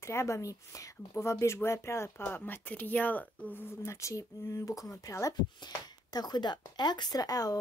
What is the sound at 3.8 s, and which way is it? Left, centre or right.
Speech, left.